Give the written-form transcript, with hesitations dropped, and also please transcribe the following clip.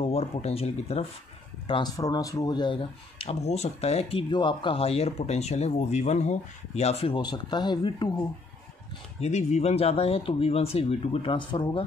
Lower potential की तरफ transfer होना शुरू हो जाएगा। अब हो सकता है कि जो आपका हायर पोटेंशियल है वो V1 हो या फिर हो सकता है V2 हो। यदि V1 ज़्यादा है तो V1 से V2 को ट्रांसफ़र होगा।